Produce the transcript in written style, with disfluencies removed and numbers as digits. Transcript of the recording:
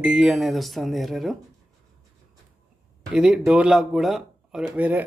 DE అనేది వస్తుంది error. ఇది డోర్ లాక్ కూడా వేరే.